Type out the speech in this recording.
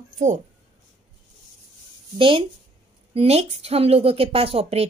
4। Then next हम लोगों के पास ऑपरेटर।